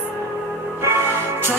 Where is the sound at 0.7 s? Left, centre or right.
Right.